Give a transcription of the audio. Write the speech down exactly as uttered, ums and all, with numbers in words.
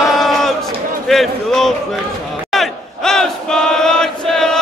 If you love the town. Hey, as far.